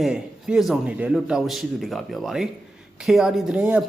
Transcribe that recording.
ပြည့်စုံနေတယ်လို့တာဝန်ရှိသူတွေကပြောပါတယ်။ KRD သတင်းရဲ့